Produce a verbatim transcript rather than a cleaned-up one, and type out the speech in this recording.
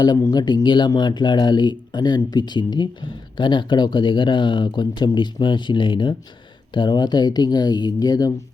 వాళ్ళ ముంగట ఇంకెలా మాట్లాడాలి అని అనిపించింది. కానీ అక్కడ ఒక దగ్గర కొంచెం డిస్మాన్సిల్ అయినా తర్వాత అయితే ఇంకా ఏం చేద్దాం.